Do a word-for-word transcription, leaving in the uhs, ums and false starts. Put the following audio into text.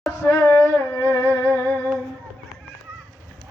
আসে।